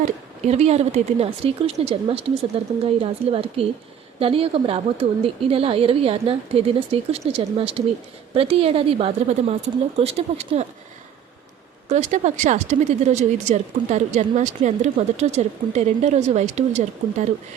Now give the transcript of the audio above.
26వ తేదీన శ్రీకృష్ణ జన్మాష్టమి సందర్భంగా ఈ రాశుల వారికి ధనయోగం రాబోతూ ఉంది. ఈ నెల 26న తేదీన శ్రీకృష్ణ జన్మాష్టమి. ప్రతి ఏడాది భాద్రపద మాసంలో కృష్ణపక్ష అష్టమి తిథి రోజు ఇది జరుపుకుంటారు. జన్మాష్టమి అందరూ మొదటి రోజు జరుపుకుంటే రెండో రోజు వైష్ణవులు జరుపుకుంటారు.